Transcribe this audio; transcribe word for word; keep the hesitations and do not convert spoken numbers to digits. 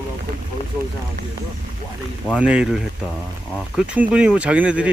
만큼 덜 손상하기 위해서 one way를 one way를 했다. 아, 그 충분히 뭐 자기네들이.